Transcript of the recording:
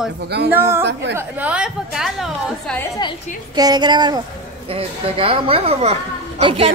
Enfocamos. No. ¿Cómo estás, pues? No, enfocalo, o sea, ese es el chiste. ¿Quieres grabar vos? Te quedaron buenos, pues. Es que